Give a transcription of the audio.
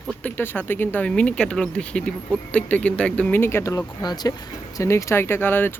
প্রত্যেকটার সাথে কিন্তু আমি মিনি ক্যাটালগ দেখিয়ে দিব, প্রত্যেকটা কিন্তু একদম মিনি ক্যাটালগ করা আছে। আচ্ছা, নেক্সট আরেকটা কালারে।